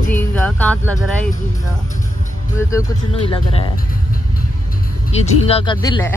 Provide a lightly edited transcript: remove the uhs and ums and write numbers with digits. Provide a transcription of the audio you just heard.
झींगा कहाँ लग रहा है ये झींगा? मुझे तो कुछ नहीं लग रहा है, ये झींगा का दिल है।